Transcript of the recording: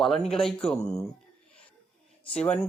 பலன் கிடைக்கும். சிவன்.